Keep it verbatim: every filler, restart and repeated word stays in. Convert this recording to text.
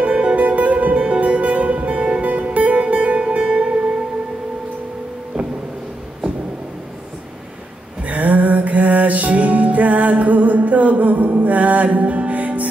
泣かしたこともある。